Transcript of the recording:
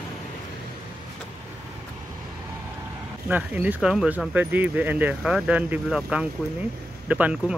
Nah, ini sekarang baru sampai di BNDH dan di belakangku ini, depanku.